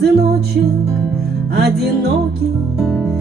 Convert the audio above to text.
Сыночек одинокий.